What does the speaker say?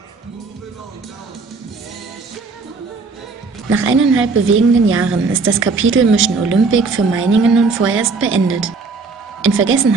Nach eineinhalb bewegenden Jahren ist das Kapitel Mission Olympic für Meiningen nun vorerst beendet. In Vergessenheit.